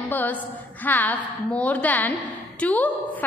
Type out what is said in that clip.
Numbers have more than two.